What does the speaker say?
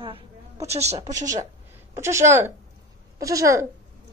啊，不吃屎，不吃屎，不吃屎，不吃屎。